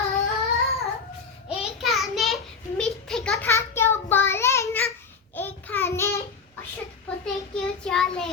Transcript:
এখানে মিথ্যে কথা কেউ বলে না, এখানে অসৎ পথে কেউ চলে।